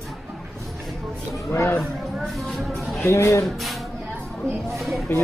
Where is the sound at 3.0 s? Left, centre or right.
Left.